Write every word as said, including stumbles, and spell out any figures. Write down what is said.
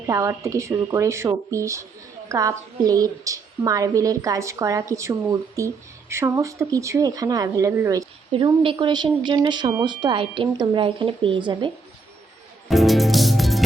Flower থেকে শুরু করে showpiece, cup, plate, মার্বেলের কাজ করা কিছু মূর্তি, সমস্ত কিছু এখানে অ্যাভেলেবেল রয়েছে। রুম ডেকোরেশনের জন্য সমস্ত আইটেম তোমরা এখানে পেয়ে যাবে।